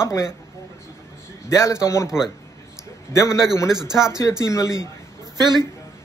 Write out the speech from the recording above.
I'm playing. Dallas don't want to play. Denver Nuggets, when it's a top-tier team in the league, Philly,